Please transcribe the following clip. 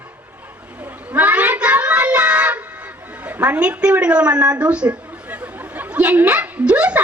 வணக்கம் மன்னா. மன்னித்து விடுங்கள் மன்னா, தூசு. என்ன ஜூஸா?